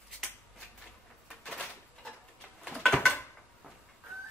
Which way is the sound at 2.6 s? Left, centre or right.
Centre.